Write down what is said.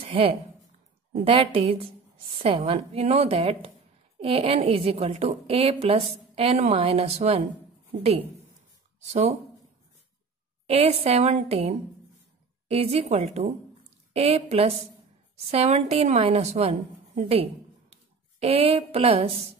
है, that is 7. We know that an is equal to a plus n minus 1 d. So a17 is equal to a plus 17 minus 1 d. A plus